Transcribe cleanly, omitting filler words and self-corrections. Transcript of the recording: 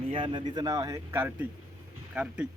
आणि या नदीचं नाव आहे कार्टी. कार्टी.